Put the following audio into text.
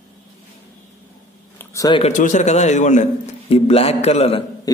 So ఇక్కడ చూసారు కదా, ఇదిగోండి ఈ బ్లాక్ కలర్.